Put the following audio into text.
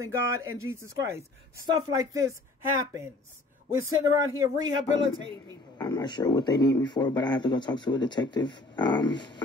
Than God and Jesus Christ. Stuff like this happens. We're sitting around here rehabilitating people. I'm not sure what they need me for, but I have to go talk to a detective.